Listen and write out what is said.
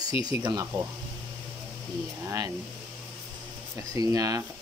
Sisigang ako. Yan. Kasi nga,